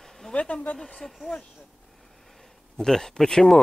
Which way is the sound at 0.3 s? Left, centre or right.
Left.